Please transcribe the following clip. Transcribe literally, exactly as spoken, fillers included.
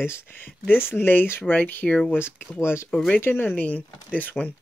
This lace right here was, was originally this one.